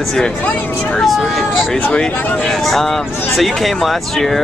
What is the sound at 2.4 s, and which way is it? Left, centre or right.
Speech, centre.